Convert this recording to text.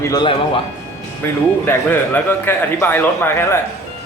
มีรสอะไรบ้างวะ ไม่รู้แดกไปเถอะแล้วก็แค่อธิบายรสมาแค่นั้นแหละ